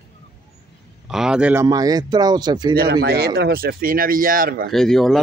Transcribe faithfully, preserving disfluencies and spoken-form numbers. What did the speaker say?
Ah, de la maestra Josefina De la Villalba. Maestra Josefina Villalba. Que Dios la